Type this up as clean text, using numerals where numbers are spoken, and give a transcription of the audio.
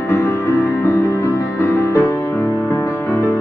(no speech)